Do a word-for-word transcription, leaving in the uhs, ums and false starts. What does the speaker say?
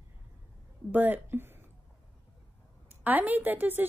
But I made that decision.